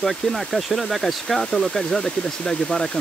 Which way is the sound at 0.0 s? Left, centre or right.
Centre.